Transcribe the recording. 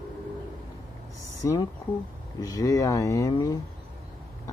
5 GAM.